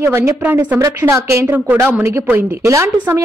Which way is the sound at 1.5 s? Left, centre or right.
Right.